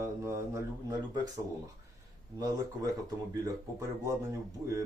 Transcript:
На любих салонах, на легкових автомобілях, по переобладнанню.